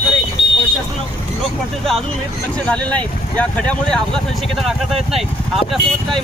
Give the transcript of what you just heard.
प्रशासन, लोकप्रतिनिधी अजून लक्ष झालेलं नाही. या खड्ड्यामुळे अपघात शक्यता नाकारता येत नाही. आपल्यासोबत काही.